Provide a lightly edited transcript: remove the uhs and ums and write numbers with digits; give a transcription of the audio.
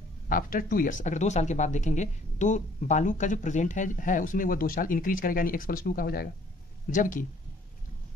After 2 years, अगर 2 साल के बाद देखेंगे तो बालू का जो प्रेजेंट है उसमें वह 2 साल इंक्रीज करेगा, यानी x plus 2 का हो जाएगा। जबकि